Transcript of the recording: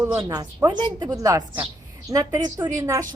Нас. Погляньте, будь ласка, на території нашого.